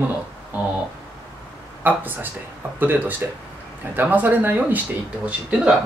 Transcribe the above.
ものをアップさせて、アップデートして、騙されないようにしていってほしいっていうのが。